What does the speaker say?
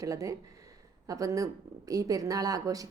ഉള്ളത്. അപ്പം ഇന്ന് ഈ പെരുന്നാൾ ആഘോഷിക്കാൻ.